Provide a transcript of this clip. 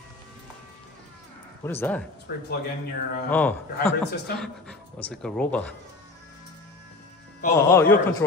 What is that? It's where you plug in your hybrid system. It's like a robot. Oh, your control.